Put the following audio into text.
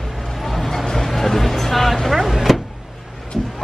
Tomorrow.